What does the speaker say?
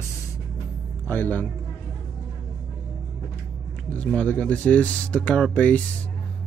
Island. This is Madagascar. This is the carapace.